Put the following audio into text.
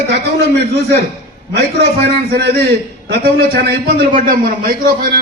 గతంలో మీరు చూశారు, మైక్రో ఫైనాన్స్ అనేది గతంలో చాలా ఇబ్బందులు పడ్డాం మనం. Micro finance.